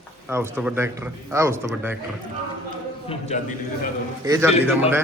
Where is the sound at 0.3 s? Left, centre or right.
Centre.